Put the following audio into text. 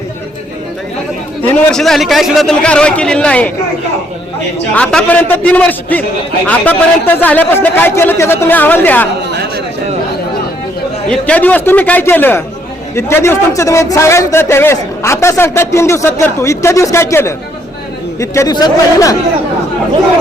3 वर्ष झाली, काय सुद्धा तुम्ही कारवाई केलेली नाही आतापर्यंत. 3 वर्ष आतापर्यंत झाल्यापासून काय केलं त्याचा तुम्ही अहवाल द्या. इतक्या दिवस तुम्ही काय केलं? इतक्या दिवस तुमचं तुम्ही सांगायचं होतं त्यावेळेस. आता सांगता 3 दिवसात करतो. इतक्या दिवस काय केलं? इतक्या दिवसात पाहिजे ना.